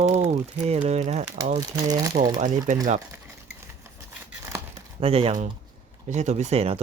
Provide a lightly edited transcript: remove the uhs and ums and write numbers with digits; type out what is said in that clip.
เท่เลยนะฮะ โอเคครับผม อันนี้เป็นแบบ น่าจะยังไม่ใช่ตัวพิเศษนะ